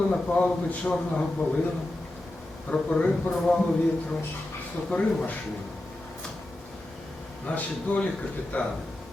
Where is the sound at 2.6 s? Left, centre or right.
Centre.